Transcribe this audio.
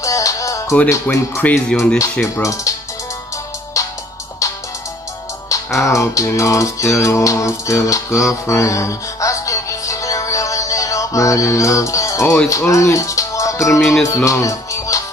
Kodak went crazy on this shit, bro. I hope you know I'm still your, I'm still a girlfriend. But love. Oh, it's only 3 minutes long.